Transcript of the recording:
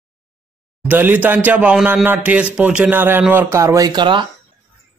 दलितांच्या भावनांना ठेच पोहोचवणाऱ्यांवर कारवाई करा.